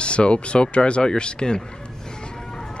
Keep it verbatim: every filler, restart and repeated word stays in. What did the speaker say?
Soap. Soap dries out your skin.